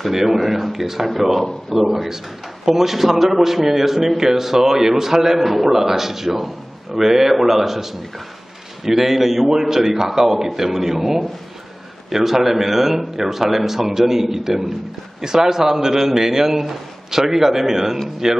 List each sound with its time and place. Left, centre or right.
0.1 s a man's voice: centre
12.1 s a man's voice: centre